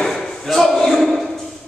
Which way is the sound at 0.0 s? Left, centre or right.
Centre.